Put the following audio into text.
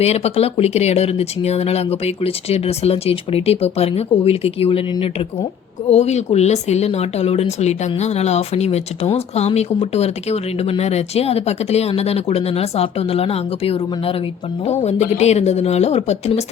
வேறு பக்கம்லாம் குளிக்கிற இடம் இருந்துச்சுங்க. அதனால் அங்கே போய் குளிச்சுட்டு ட்ரெஸ் எல்லாம் சேஞ்ச் பண்ணிவிட்டு இப்போ பாருங்கள் கோவிலுக்கு கியூவில் நின்றுட்டுருக்கோம். கோவிலுக்குள்ளே செல்லு not அலோடுன்னு சொல்லிட்டாங்க. அதனால் ஆஃப் பண்ணி வச்சுட்டோம். சாமி கும்பிட்டு வரதுக்கே ஒரு 2 மணி நேரம் ஆச்சு. அது பக்கத்துலேயே அன்னதானம் கூட இருந்ததுனால சாப்பிட்டு வந்துடலான்னு அங்கே போய் 1 மணி நேரம் வெயிட் பண்ணோம். வந்துக்கிட்டே இருந்ததுனால ஒரு 10 நிமிஷத்துக்கு.